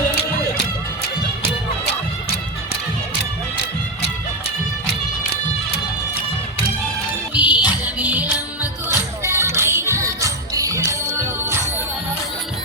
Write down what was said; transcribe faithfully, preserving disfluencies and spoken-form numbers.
మీ అలమేలమ్మకు అందమైన గొబ్బిళ్ళు.